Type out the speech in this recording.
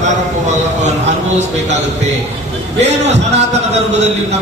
ಅನುಭವಿಸಬೇಕಾಗುತ್ತೆ. ಏನು ಸನಾತನ ಧರ್ಮದಲ್ಲಿ.